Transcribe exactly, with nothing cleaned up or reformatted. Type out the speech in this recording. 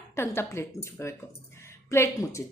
ಅಂತ ಪ್ಲೇಟ್ ಮುಚ್ಚಬೇಕು. ಪ್ಲೇಟ್ ಮುಚ್ಚಿದ.